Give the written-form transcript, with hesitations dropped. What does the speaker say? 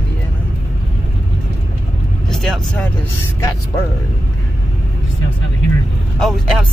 Indiana. Just outside of Scottsburg. Just outside of Henryville. Oh, outside.